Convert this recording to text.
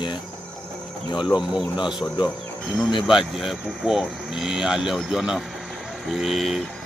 Yẹn ni Ọlọ́run mú òun náà sọ́dọ̀. Inú mi bàjẹ́ púpọ̀ ní alẹ́ ọjọ́ náà pé.